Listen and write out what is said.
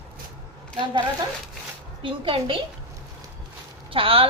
దాని తర్వాత పింక్ అండి, చాలా.